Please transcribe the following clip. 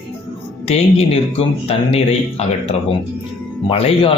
தேங்கி நிற்கும் தண்ணீரை அகற்றவும். மழைக்கால.